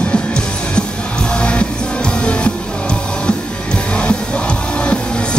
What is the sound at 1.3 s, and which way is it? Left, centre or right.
Music, centre.